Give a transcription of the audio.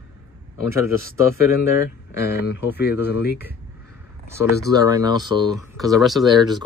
I'm gonna try to just stuff it in there and hopefully it doesn't leak. So let's do that right now. So, because the rest of the air just